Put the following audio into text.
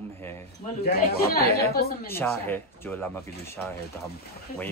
है, तो वहाँ पे है, शाह है, जो लामा की जो शाह है, तो हम वहीं।